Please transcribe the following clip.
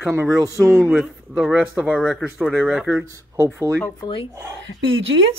Coming real soon with the rest of our Record Store Day records, hopefully. Hopefully. Bee Gees.